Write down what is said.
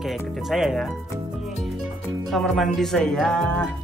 Oke, ikutin saya ya. Kamar mandi saya.